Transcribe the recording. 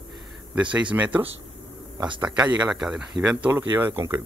De 6 metros. Hasta acá llega la cadena. Y vean todo lo que lleva de concreto.